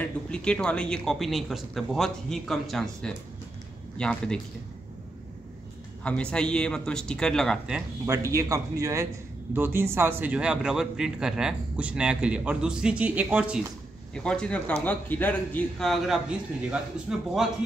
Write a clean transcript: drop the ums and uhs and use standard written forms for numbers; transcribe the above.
Duplicate वाले ये copy नहीं कर सकता, बहुत ही कम चांस है। यहाँ पे देखिए हमेशा ये मतलब स्टिकर लगाते हैं, बट ये कंपनी जो है 2-3 साल से जो है अब रबर प्रिंट कर रहा है कुछ नया के लिए। और दूसरी चीज़, एक और चीज़ मैं बताऊंगा, किलर का अगर आप जीन्स लीजिएगा तो उसमें बहुत ही।